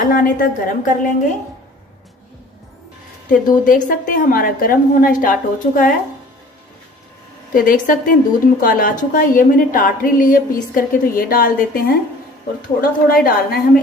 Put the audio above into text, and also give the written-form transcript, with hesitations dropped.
आने तक गर्म कर लेंगे। तो दूध देख सकते हैं हमारा गर्म होना स्टार्ट हो चुका है। तो देख सकते हैं दूध में उबाल आ चुका है। ये मैंने टाटरी ली है पीस करके, तो ये डाल देते हैं और थोड़ा थोड़ा ही डालना है हमें।